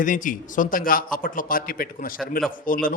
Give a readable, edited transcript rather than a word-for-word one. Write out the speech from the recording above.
భేదించి సొంతంగా అప్పట్లో పార్టీ పెట్టుకున్న షర్మిల ఫోన్లను.